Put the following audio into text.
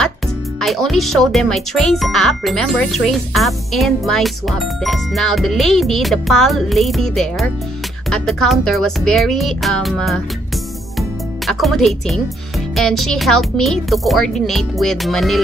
I only showed them my Traze app. Remember, Traze app and my swab test. Now, the lady, the PAL lady there at the counter was very accommodating, and she helped me to coordinate with